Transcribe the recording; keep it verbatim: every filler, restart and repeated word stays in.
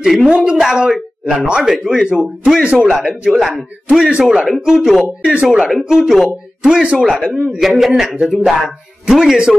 Chỉ muốn chúng ta thôi là nói về Chúa Giêsu. Chúa Giêsu là đấng chữa lành, Chúa Giêsu là đấng cứu chuộc, Chúa Giêsu là đấng cứu chuộc, Chúa Giêsu là đấng gánh gánh nặng cho chúng ta. Chúa Giêsu.